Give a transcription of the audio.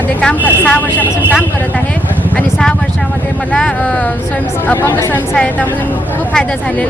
6 वर्षापासून काम करत आहे आणि 6 वर्षामध्ये मला अपंग स्वयंसहायतामधून खूप फायदा झालेला.